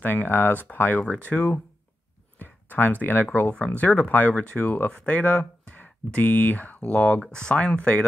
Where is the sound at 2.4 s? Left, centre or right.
Left.